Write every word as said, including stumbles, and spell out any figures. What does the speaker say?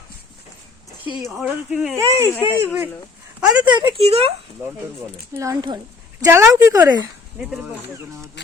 সেই হরর ফিল্মে। এই সেই, আরে তো এটা কি গো? লণ্ঠন বলে। লণ্ঠন। জ্বালাও কি করে? ভেতরে।